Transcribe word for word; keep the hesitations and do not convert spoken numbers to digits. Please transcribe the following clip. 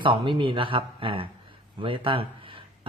สองไม่มีนะครับ อ่าผมไม่ได้ตั้ง